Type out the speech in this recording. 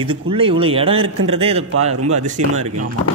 இதுக்குள்ளே இவ்வளோ இடம் இருக்குன்றதே இதை ரொம்ப அதிசயமாக இருக்கு.